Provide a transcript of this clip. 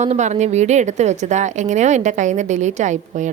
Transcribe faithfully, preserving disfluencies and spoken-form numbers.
എന്ന് പറഞ്ഞ് വീഡിയോ എടുത്ത് വെച്ചതാ, എങ്ങനെയോ എന്റെ കയ്യിൽ നിന്ന് ഡിലീറ്റ് ആയിപ്പോയി.